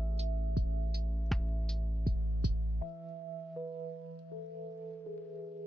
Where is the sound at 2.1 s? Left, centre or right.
Right.